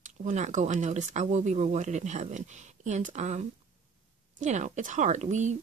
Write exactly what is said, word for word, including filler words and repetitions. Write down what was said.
will not go unnoticed. I will be rewarded in heaven. And, um, you know, it's hard. We